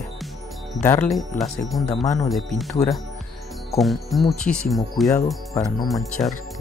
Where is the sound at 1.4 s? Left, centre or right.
Centre.